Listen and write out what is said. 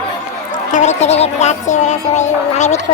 তারপরে খেতে খেতে যাচ্ছে ওরা সবাই মারাপিট।